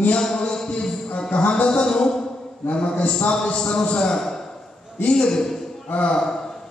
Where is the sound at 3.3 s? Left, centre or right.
Centre.